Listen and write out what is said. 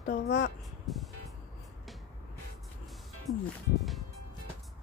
とは、